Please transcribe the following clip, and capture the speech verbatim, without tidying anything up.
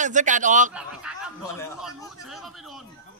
สกัดออก